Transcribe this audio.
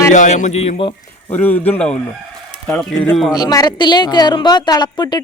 വ്യായാമം ചെയ്യുമ്പോൾ ഒരു ഇതുണ്ടാവുമല്ലോ. ഈ മരത്തില് കേറുമ്പോ തളപ്പിട്ടിട്ട്.